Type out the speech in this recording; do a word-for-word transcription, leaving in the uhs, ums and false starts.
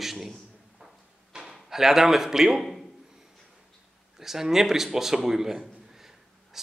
Hľadáme vplyv? Tak sa neprispôsobujme.